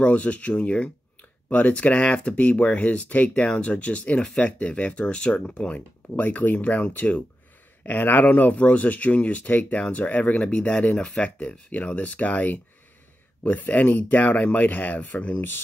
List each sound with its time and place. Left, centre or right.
0.0 s speech: left